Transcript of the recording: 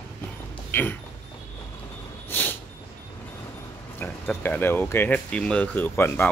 Đấy, tất cả đều ok hết, timer khử khuẩn bao.